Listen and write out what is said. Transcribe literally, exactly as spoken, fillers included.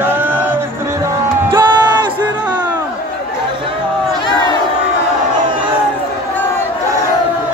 Jai Shri Ram.